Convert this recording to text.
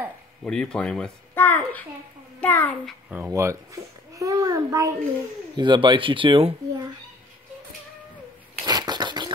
What are you playing with? Done. Done. Oh, what? He wanna bite me. He's gonna bite you too? Yeah.